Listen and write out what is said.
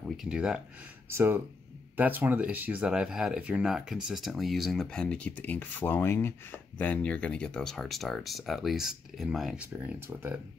We can do that. So that's one of the issues that I've had. If you're not consistently using the pen to keep the ink flowing, then you're going to get those hard starts, at least in my experience with it.